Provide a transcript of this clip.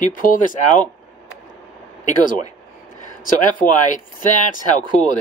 If you pull this out, it goes away. So FY, that's how cool it